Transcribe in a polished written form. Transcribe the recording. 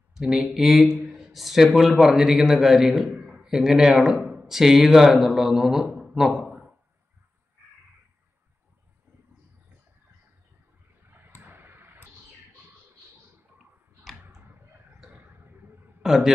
ഇനി ഈ സ്റ്റെപ്പുകൾ പറഞ്ഞിരിക്കുന്ന കാര്യങ്ങൾ എങ്ങനെയാണ് ചെയ്യുക എന്നുള്ളതൊന്ന് നോക്കാം. ആദ്യം.